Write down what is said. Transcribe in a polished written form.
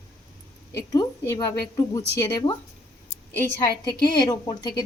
একটু এইভাবে একটু গুছিয়ে দেব। এই সাইড থেকে এর ওপর থেকে।